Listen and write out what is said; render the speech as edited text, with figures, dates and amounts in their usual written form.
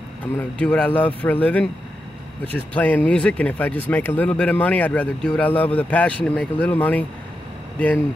I'm going to do what I love for a living, which is playing music. And if I just make a little bit of money, I'd rather do what I love with a passion and make a little money than